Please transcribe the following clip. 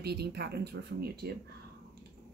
Beading patterns were from YouTube.